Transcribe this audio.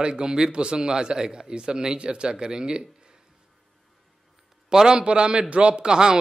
बड़े गंभीर प्रसंग आ जाएगा, ये सब नहीं चर्चा करेंगे। परंपरा में ड्रॉप कहाँ हो?